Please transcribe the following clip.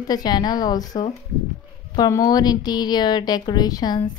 The channel also for more interior decorations.